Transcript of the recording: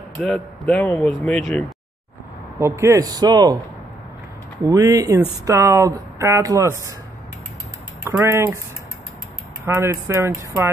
That one was major. Okay, so we installed Atlas cranks, 175.